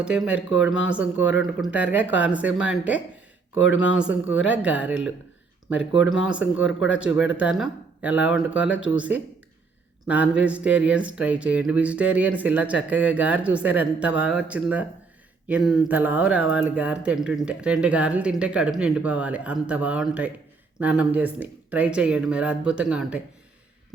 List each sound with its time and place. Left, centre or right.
0.0 s speech: centre
3.6 s speech: left
3.9 s speech: centre
6.2 s speech: centre
10.1 s speech: centre